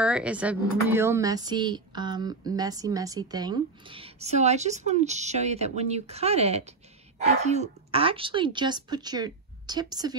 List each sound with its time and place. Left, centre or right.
0.0 s speech: centre